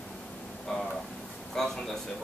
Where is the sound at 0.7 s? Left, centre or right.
Centre.